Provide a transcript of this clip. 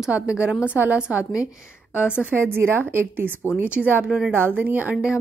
साथ में गरम मसाला, साथ में सफ़ेद ज़ीरा 1 टीस्पून। ये चीज़ें आप लोगों ने डाल देनी है। अंडे हम।